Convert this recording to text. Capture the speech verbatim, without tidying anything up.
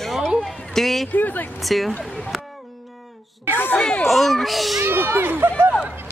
Three, two. Oh, sh.